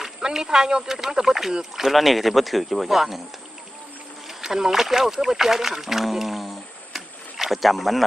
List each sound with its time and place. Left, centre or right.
0.2 s speech: right
2.0 s speech: centre
4.3 s speech: centre